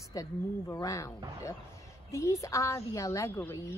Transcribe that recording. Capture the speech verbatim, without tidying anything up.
That move around. These are the allegories.